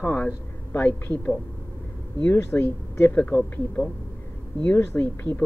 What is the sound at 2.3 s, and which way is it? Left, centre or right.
Speech, left.